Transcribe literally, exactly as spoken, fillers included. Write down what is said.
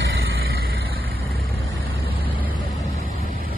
(no speech)